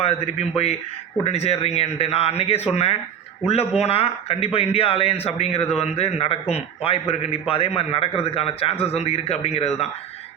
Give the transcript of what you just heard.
திருப்பியும் போய் கூட்டணி சேர்றீங்கன்ட்டு. நான் அன்றைக்கே சொன்னேன், உள்ளே போனால் கண்டிப்பாக இந்தியா அலையன்ஸ் அப்படிங்கிறது வந்து நடக்கும், வாய்ப்பு இருக்குது. இப்போ அதே மாதிரி நடக்கிறதுக்கான சான்சஸ் வந்து இருக்குது அப்படிங்கிறது தான்.